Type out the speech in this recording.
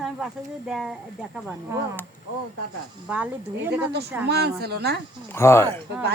আমি বাসায় যেয়ে দেখাবানি। ও দাদা, বালি ধুয়ে তো সমান ছিল না? হয়।